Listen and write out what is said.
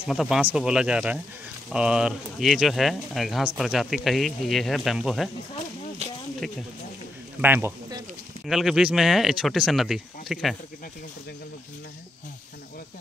मतलब बांस को बोला जा रहा है। और ये जो है घास प्रजाति का ही ये है, बैम्बो है, ठीक है, बैम्बो। जंगल के बीच में है एक छोटी सी नदी, ठीक है। कितना किलोमीटर जंगल में घूमना है?